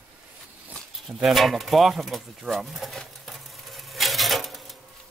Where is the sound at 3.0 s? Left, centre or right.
Centre.